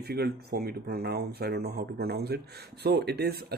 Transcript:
Difficult for me to pronounce. I don't know how to pronounce it. So it is a